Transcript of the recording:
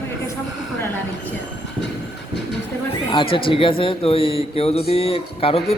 এটা সব উপরওয়ালার ইচ্ছা, বুঝতে পারছেন? আচ্ছা ঠিক আছে। তো এই কেউ যদি কারো যদি।